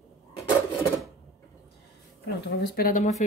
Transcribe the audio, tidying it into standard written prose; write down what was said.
Pronto, agora vou esperar dar uma